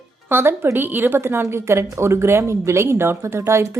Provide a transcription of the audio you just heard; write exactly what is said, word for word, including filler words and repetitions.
அதன்படி இருபத்தி நான்கு கேரட் ஒரு கிராமின் விலை நாற்பத்தெட்டாயிரத்து.